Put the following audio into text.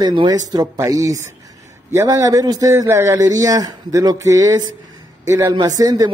De nuestro país. Ya van a ver ustedes la galería de lo que es el almacén de